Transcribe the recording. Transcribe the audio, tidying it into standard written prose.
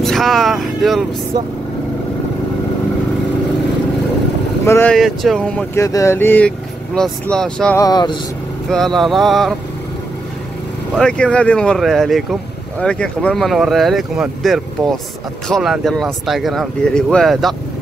صحاح ديال بصح. مرايا حتى هما كذلك، بلاص la charge فيها l'alarme، ولكن غادي نوريها لكم. ولكن قبل ما نوريها لكم دير pause، ادخل عندي الانستغرام ديالي وهذا.